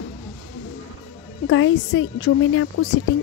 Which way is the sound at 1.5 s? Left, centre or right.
Left.